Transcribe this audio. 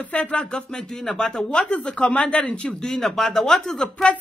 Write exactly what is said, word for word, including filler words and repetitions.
Federal government doing about it? What is the commander-in-chief doing about that? What is the president?